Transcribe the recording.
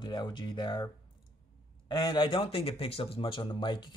The LG there. And I don't think it picks up as much on the mic.